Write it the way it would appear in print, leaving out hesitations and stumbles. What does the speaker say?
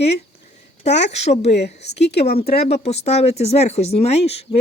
Так, щоб скільки вам треба поставити зверху, знімаєш?